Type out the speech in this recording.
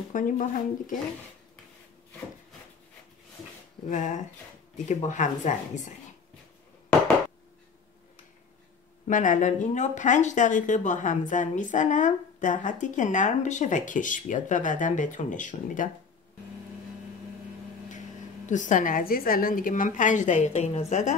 کنیم با هم دیگه و دیگه با همزن می‌زنیم. من الان اینو 5 دقیقه با همزن می‌زنم در حدی که نرم بشه و کش بیاد و بعدا بهتون نشون می‌دم. دوستان عزیز، الان دیگه من 5 دقیقه اینو زدم.